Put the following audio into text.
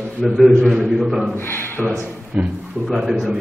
Le 2 juin la ñuy reprendre classe yi pour classe d'examen.